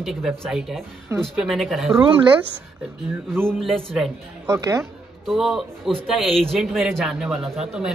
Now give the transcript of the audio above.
एक वेबसाइट है, उस पर मैंने कराया। Roomless? Roomless rent. Okay. तो उसका एजेंट मेरे जानने वाला था, तो मैंने।